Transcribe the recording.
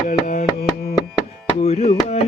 Guruvayur.